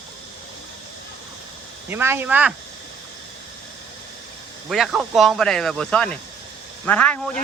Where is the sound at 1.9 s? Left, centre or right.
Centre.